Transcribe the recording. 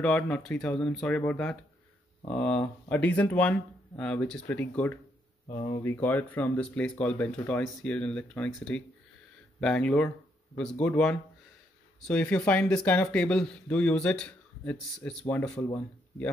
Odd, not 3000, I'm sorry about that. A decent one, which is pretty good. We got it from this place called Bentgo Toys here in Electronic City, Bangalore. It was a good one. So if you find this kind of table, do use it. It's wonderful one. Yeah.